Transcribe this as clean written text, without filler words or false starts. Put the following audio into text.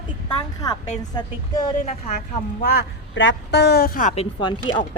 ติดตั้งค่ะเป็นสติกเกอร์ด้วยนะคะคำว่า Raptor ค่ะ เป็นฟอนต์ที่ออก